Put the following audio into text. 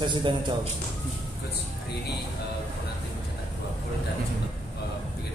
Sesi tanya jawab. Coach, hari ini Konate mencetak 2 gol dan sempat bikin